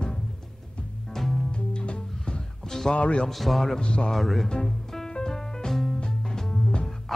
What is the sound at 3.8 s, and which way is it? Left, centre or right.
Speech, left.